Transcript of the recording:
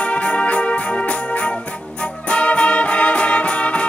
(no speech)